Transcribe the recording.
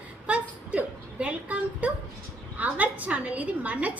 First welcome to our channel. ఇది మన